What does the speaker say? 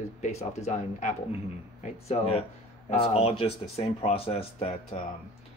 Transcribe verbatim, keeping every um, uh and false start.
Based off design Apple, Mm-hmm. right? So yeah, it's um, all just the same process that um,